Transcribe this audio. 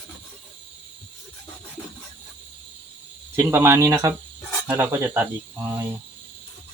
ชิ้นประมาณนี้นะครับ แล้วเราก็จะตัดอีกหน่อย